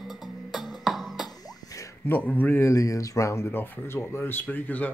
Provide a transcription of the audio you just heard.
Not really as rounded off as what those speakers are.